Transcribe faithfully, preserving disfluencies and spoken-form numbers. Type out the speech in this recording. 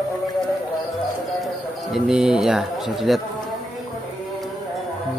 Ini ya bisa dilihat.